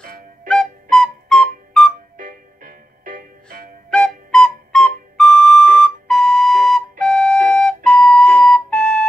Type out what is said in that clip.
(no speech)